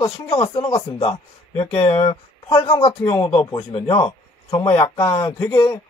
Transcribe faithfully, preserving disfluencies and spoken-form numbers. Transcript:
더 신경을 쓰는 것 같습니다. 이렇게 펄감 같은 경우도 보시면요, 정말 약간 되게